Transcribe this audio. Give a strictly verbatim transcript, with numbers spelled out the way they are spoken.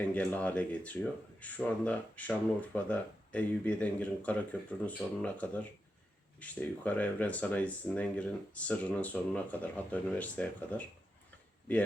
Engelli hale getiriyor. Şu anda Şanlıurfa'da Eyyubiye'den girin Karaköprü'nün sonuna kadar, işte yukarı Evren Sanayisi'nden girin Sırrı'nın sonuna kadar, hatta üniversiteye kadar bir.